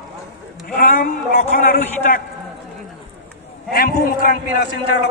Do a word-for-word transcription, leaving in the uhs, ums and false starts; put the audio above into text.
ৰাম লক্ষণ আৰু সীতাক হেম্পু মুক্ৰাং পিৰা।